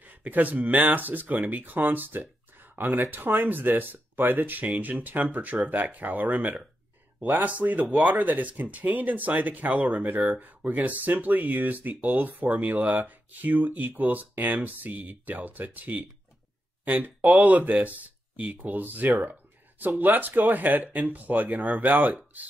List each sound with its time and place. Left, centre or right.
0.0 s speech: right